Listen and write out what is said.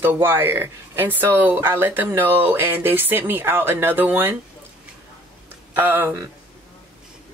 The wire. And so I let them know, and they sent me out another one.